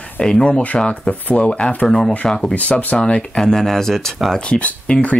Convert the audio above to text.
A normal shock, the flow after a normal shock will be subsonic, and then as it keeps increasing